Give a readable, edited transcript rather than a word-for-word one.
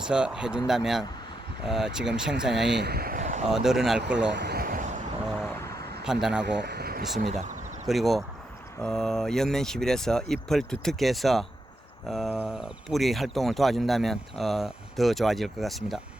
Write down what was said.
해준다면 지금 생산량이 늘어날 걸로 판단하고 있습니다. 그리고 엽면 11에서 잎을 두텁게 해서 뿌리 활동을 도와준다면 더 좋아질 것 같습니다.